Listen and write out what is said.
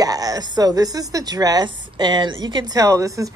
Yeah, so this is the dress, and you can tell this is